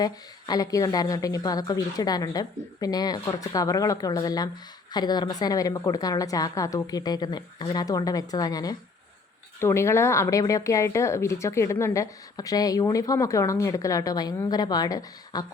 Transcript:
അലക്കിയതുണ്ടായിരുന്നു കേട്ടോ. ഇനിയിപ്പോൾ അതൊക്കെ വിരിച്ചിടാനുണ്ട്. പിന്നെ കുറച്ച് കവറുകളൊക്കെ ഉള്ളതെല്ലാം ഹരിതകർമ്മസേന വരുമ്പോൾ കൊടുക്കാനുള്ള ചാക്കാ തൂക്കിയിട്ടേക്കുന്നത്. അതിനകത്ത് കൊണ്ട് വെച്ചതാണ് ഞാൻ. തുണികൾ അവിടെ ഇവിടെയൊക്കെ ആയിട്ട് വിരിച്ചൊക്കെ ഇടുന്നുണ്ട്. പക്ഷേ യൂണിഫോമൊക്കെ ഉണങ്ങിയെടുക്കല കേട്ടോ ഭയങ്കര പാട്. ആ.